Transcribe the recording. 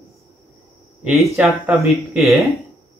এই চারটা বিটকে।